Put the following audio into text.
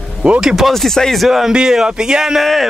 Wewe ukiposti saizi wewe ambie wapigane.